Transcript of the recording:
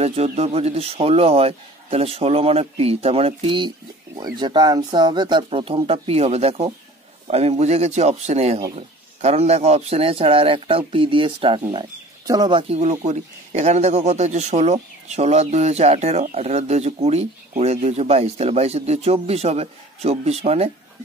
14-র পর যদি 16 হয় তাহলে 16 মানে পি, তার মানে পি যেটা আনসার হবে তার প্রথমটা পি হবে। দেখো আমি বুঝে গেছি অপশন এ হবে, কারণ দেখো অপশন এ ছাড়া আর একটাও পি দিয়ে স্টার্ট নাই। চলো বাকিগুলো করি। এখানে দেখো কত হচ্ছে 16, 16 আর 2 হচ্ছে 18, 18 আর 2 হচ্ছে 20, 20 আর 2 হচ্ছে 22, তাহলে 22 আর 2 24 হবে, 24 মানে।